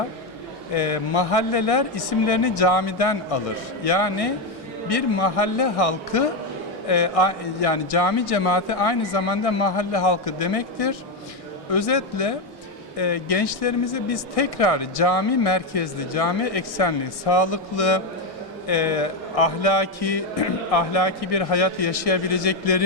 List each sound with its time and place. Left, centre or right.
0.7 s a man's voice: left